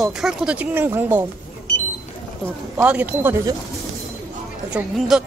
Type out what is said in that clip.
QR코드 찍는 방법. 빠르게 통과되죠? 저 문도.